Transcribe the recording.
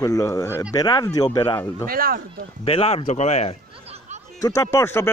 Quello, Berardi o Beraldo? Belardo. Belardo qual è? Tutto a posto,